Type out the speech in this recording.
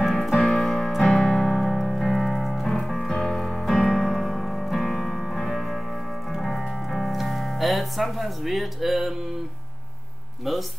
It's sometimes weird, most